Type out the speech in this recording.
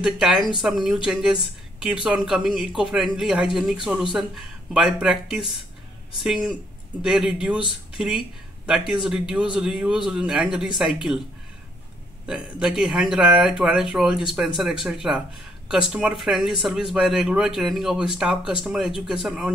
The time some new changes keeps on coming. Eco-friendly hygienic solution by practicing they reduce three, that is reduce, reuse and recycle, that is hand dryer, toilet roll, dispenser, etc. Customer friendly service by regular training of staff, customer education on.